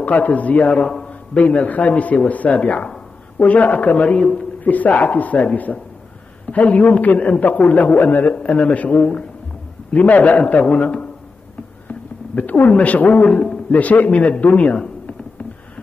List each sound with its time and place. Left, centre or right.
0.0 s a man's voice: left
4.2 s a man's voice: centre
4.6 s a man's voice: left
8.3 s a man's voice: left